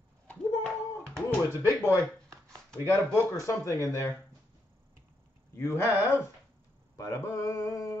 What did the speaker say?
Ooh, it's a big boy. We got a book or something in there. You have, ba-da-ba.